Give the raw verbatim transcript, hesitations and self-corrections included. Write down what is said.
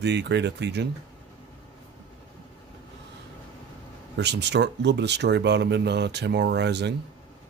The Grey Death Legion. There's some story, a little bit of story about him in uh, Tamora Rising.